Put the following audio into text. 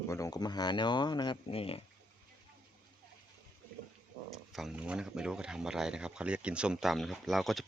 บัวหลงก็มาหาน้องนะครับ นี่ ฝั่งนู้นนะครับไม่รู้เขาทำอะไรนะครับเขาเรียกกินส้มตำนะครับ เราก็จะ